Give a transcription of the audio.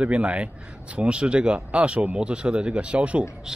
这边来从事这个二手摩托车的这个销售。